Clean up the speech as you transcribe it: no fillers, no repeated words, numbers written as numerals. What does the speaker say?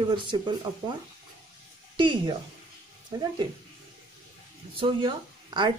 Reversible upon T here, isn't it? So here at